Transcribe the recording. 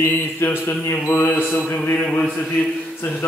В стране, в время, в церкви.